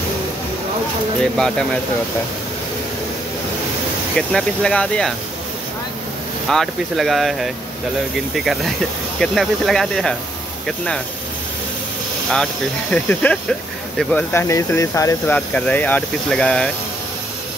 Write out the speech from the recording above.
ये बाटम ऐसे होता है। कितना पीस लगा दिया? 8 पीस लगाया है। चलो गिनती कर रहा है। कितना पीस लगा दिया? कितना? 8 पीस। ये बोलता नहीं इसलिए सारे से बात कर रहे हैं। 8 पीस लगाया है।